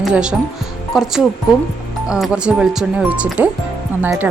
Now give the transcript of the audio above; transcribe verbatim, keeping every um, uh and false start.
ശേഷം കുറച്ച് ഉപ്പും കുറച്ച് വെളിച്ചെണ്ണ ഒഴിച്ചിട്ട് നന്നായിട്ട്.